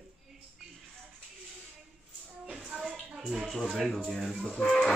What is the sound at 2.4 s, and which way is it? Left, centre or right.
Music, centre.